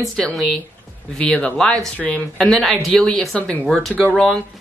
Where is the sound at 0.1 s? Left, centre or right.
Centre.